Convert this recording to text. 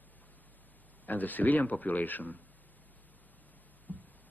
And the civilian population.